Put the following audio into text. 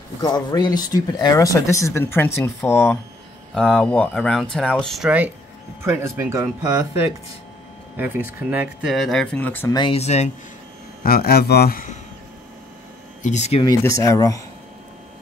We've got a really stupid error. So this has been printing for, what, around 10 hours straight. The print has been going perfect. Everything's connected. Everything looks amazing. However, it's giving me this error.